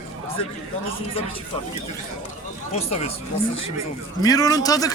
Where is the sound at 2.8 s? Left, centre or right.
Centre.